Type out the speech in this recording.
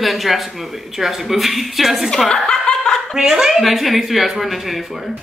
Than Jurassic Movie. Jurassic Movie. Jurassic Park. Really? 1993. I was born in 1994.